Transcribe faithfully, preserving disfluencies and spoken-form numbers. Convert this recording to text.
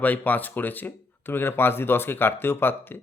By পাঁচ করেছে। তুমি এখানে পাঁচ দিয়ে দশকে কাটতেও পারতে।